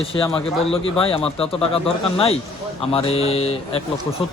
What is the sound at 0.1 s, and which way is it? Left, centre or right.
Speech, centre.